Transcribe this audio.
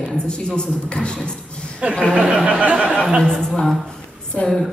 And so she's also the percussionist on this as well. So.